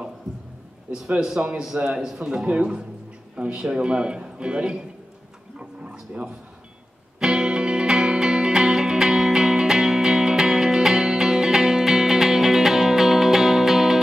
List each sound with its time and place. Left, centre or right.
1.2 s a man's voice: centre
5.6 s dog: right
7.2 s music: centre